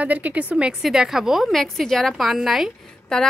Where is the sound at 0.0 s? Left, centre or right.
Centre.